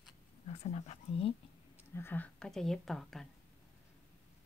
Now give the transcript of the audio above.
ลักษณะแบบนี้ นะคะก็จะเย็บต่อกัน